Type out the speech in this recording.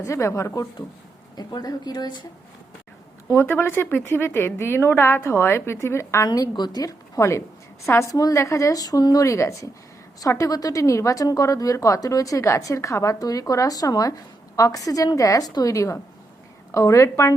ব্যবহার করত। এরপর দেখো কি রয়েছে। ওতে বলেছে পৃথিবীতে দিন ও রাত হয় পৃথিবীর আহ্নিক গতির ফলে। শ্বাসমূল দেখা যায় সুন্দরী গাছে। সঠিক উত্তরটি নির্বাচন করো। দুয়ের কত রয়েছে গাছের খাবার তৈরি করার সময় অক্সিজেন গ্যাস তৈরি হয়। রেড।